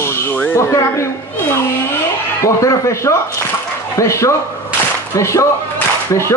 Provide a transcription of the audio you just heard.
Porteira abriu. Porteira fechou. Fechou. Fechou. Fechou.